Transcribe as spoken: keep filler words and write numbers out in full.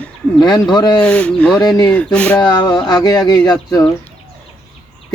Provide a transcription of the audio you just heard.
Van ভরে ভরে নি, তোমরা আগে আগেই যাচ্ছ।